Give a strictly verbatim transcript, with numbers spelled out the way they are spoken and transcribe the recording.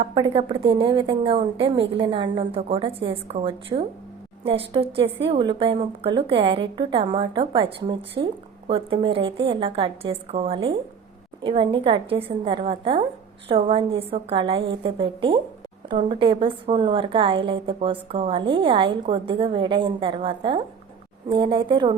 అప్పటికప్పుడు తినే విధంగా ఉంటే మిగిలిన అన్నంతో కూడా చేసుకోవచ్చు. నెక్స్ట్ వచ్చేసి ఉల్లిపాయ ముక్కలు, క్యారెట్, టమాటో, పచ్చిమిర్చి, కొత్తిమీర అయితే ఇలా కట్ చేసుకోవాలి. ఇవన్నీ కట్ చేసిన తర్వాత స్టవ్ ఆన్ చేసి ఒక కళాయి అయితే పెట్టి రెండు టేబుల్ స్పూన్ల వరకు ఆయిల్ అయితే పోసుకోవాలి. ఆయిల్ కొద్దిగా వేడైన తర్వాత నేనైతే రెండు.